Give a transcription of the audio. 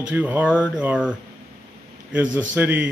Too hard, or is the city